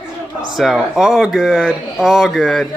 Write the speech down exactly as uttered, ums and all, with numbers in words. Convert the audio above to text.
So, all good, all good.